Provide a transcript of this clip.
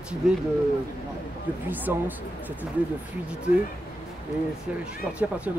Cette idée de puissance, cette idée de fluidité. Et je suis parti à partir de